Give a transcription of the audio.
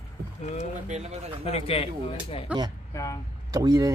เออ ไม่เป็นแล้วไม่ใส่ ไม่ได้แกะ อยู่ ไม่ได้แกะ เนี่ย กลาง จุยเลย